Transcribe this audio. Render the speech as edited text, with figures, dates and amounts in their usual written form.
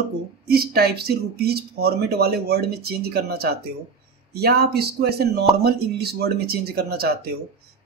को इस टाइप से रुपीज फॉर्मेट वाले वर्ड में चेंज करना चाहते हो, या आप इसको ऐसे normal English word में चेंज करना चाहते हो।